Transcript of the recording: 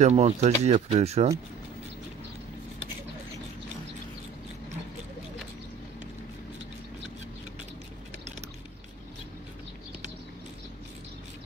Montajı yapılıyor şu an.